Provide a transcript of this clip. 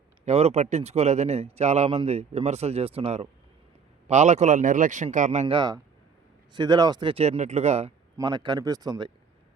ఎవరు పట్టించుకోలేదని చాలామంది విమర్శలు చేస్తున్నారు. పాలకుల నిర్లక్ష్యం కారణంగా శిథిలావస్థకు చేరినట్లుగా మనకు కనిపిస్తుంది.